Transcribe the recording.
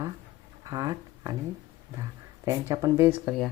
8 आणि 10. तर यांची आपण बेरीज करूया.